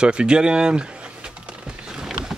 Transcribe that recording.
So if you get in,